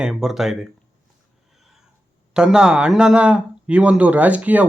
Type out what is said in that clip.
ಬರ್ತಾ ಇದೆ. ತನ್ನ ಅಣ್ಣನ ಈ ಒಂದು ರಾಜಕೀಯ.